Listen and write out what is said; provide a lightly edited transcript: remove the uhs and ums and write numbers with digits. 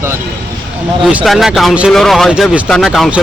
વિસ્તારના કાઉન્સિલરો હોય છે, વિસ્તારના કાઉન્સિલર.